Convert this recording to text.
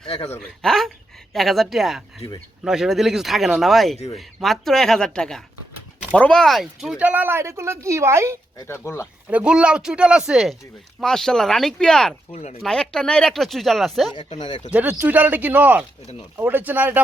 1000 ভাই। হ্যাঁ, 1000 টাকা। জি ভাই। 900 টাকা দিলে কিছু থাকে না, না ভাই? জি ভাই। মাত্র 1000 টাকা। বড় ভাই, চুইটাল আলা, এটা করলো কি ভাই? এটা গোল্লা। এটা গুল্লা চুইটাল আছে। জি ভাই। মাশাআল্লাহ, রানিক peer. Full running. না, একটা নাই, একটা চুইটাল আছে। একটা না একটা। যেটা চুইটাল, এটা কি নর? এটা নর। ওটা হচ্ছে না, এটা।